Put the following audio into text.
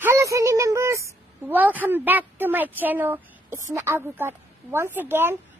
Hello family members, welcome back to my channel. It's me Agricut once again.